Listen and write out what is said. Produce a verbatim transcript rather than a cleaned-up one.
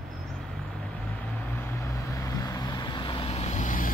(no speech)